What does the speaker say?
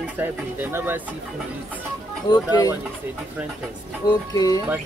Inside bush, they never see food eat. So that one is a different taste. But